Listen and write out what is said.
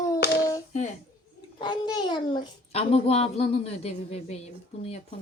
Anne. He. Ben de yapmak Ama bu ablanın ödevi bebeğim. Bunu yapamam.